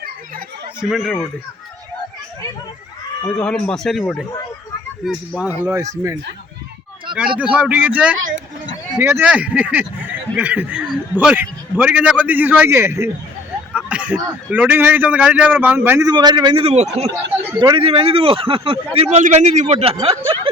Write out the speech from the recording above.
সিমেন্টের বটে। আমি তো ভাবলাম বাঁশেরই বটে, বাঁশ লয়, সিমেন্ট। গাড়িতে সব উঠে গেছে, ঠিক আছে। ভরি গেঞ্জা করে দিয়েছি সবাইকে। লোডিং হয়ে গেছে আমাদের গাড়িটা। এবার বাঁধিয়ে দেবো গাড়িটা, বাঁধিয়ে দেবো, দড়ি দিয়ে বাঁধিয়ে দেবো, তিরপল দিয়ে বাঁধিয়ে দিব ওটা।